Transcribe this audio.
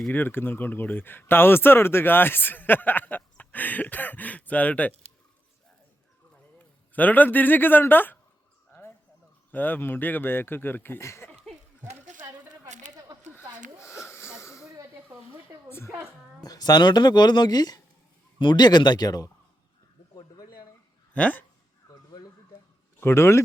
Video എടുക്കുന്ന കൊണ്ട് ഇങ്ങോട്ട് ടൗസർ എടുത്ത് ഗായ്സ്. സരട്ടെ സരട്ടാ, തിരിഞ്ഞിക്ക് സരട്ടാ. ആ മുടിയൊക്കെ ബേക്കൊക്കെ ഇറക്കി. സനുവേട്ടന്റെ കോല് നോക്കി, മുടിയൊക്കെ എന്താക്കിയാടോ? ഏ, കൊടുവള്ളി.